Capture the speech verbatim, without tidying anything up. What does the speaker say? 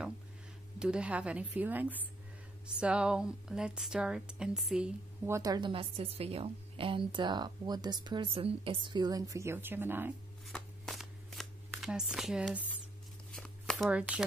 Do they have any feelings? So let's start and see what are the messages for you and uh, what this person is feeling for you, Gemini. Messages for Gemini.